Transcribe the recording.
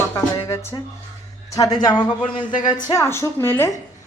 মাখা হয়ে গেছে। ছাদে জামা কাপড় মেলতে গেছে, আসুক মেলে।